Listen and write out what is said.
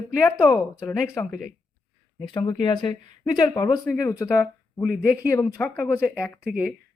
Clear তো? চলো next অঙ্কে যাই। নেক্সট অঙ্ক কি আছে? নিচের পর্বতশৃঙ্গের উচ্চতাগুলি দেখি এবং ছক কাগজে 1 থেকে